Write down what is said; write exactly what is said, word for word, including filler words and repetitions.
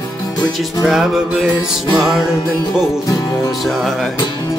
Which is probably smarter than both of us are.